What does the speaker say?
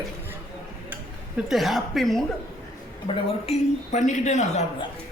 With happy mood. But working பண்ணிக்கிட்டே நான் சாப்பிட்றேன்.